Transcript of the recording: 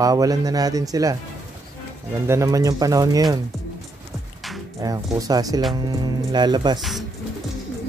Pawalan na natin sila. Maganda naman yung panahon ngayon. Ayan, kusa silang lalabas.